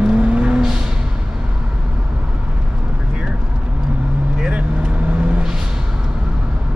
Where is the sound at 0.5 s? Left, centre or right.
Centre.